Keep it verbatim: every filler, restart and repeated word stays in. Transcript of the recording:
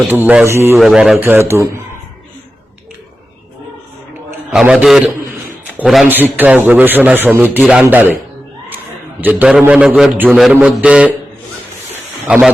রহমতুল্লাহি ওবারাকাতু। আমাদের কোরআন শিক্ষা ও গবেষণা সমিতির আন্ডারে যে ধর্মনগর জোনের মধ্যে আমাদের।